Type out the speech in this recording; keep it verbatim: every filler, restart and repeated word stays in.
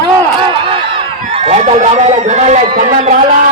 రైతులు రావాల, జనాల్లో స్పందన రాలా.